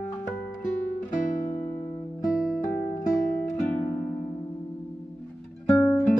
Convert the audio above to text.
(no speech)